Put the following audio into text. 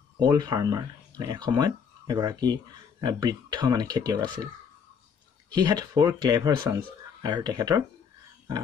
old farmer, মানে এসময়ত এগৰাকী বৃদ্ধ মানে খেতিয়ক আছিল। He had four clever sons, আৰু তেখেতৰ।